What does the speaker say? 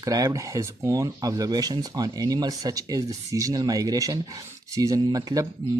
Described his own observations on animals such as the seasonal migration. Season मतलब।